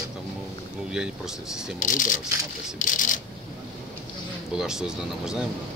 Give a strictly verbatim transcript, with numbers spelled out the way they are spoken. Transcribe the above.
Поэтому, ну, я не просто система выборов сама по себе, она была же создана, мы знаем,